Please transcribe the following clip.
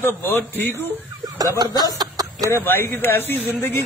तो बहुत ठीक हूँ, जबरदस्त। तेरे भाई की तो ऐसी जिंदगी।